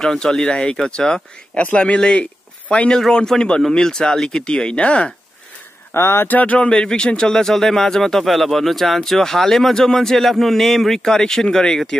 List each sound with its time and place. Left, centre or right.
0.0 s speech: centre
1.6 s speech: left
2.7 s speech: left
4.5 s speech: left
5.9 s speech: left
6.2 s speech: left
6.7 s speech: left; by 11.0 s centre
11.0 s speech: centre